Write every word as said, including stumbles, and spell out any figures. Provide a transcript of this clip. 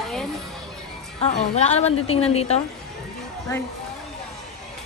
Oo, wala ka naman titingnan dito? Ay.